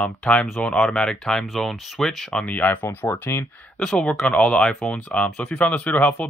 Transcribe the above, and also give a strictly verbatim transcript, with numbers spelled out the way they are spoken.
Um, time zone, automatic time zone switch on the iPhone fourteen. This will work on all the iPhones. Um, so if you found this video helpful,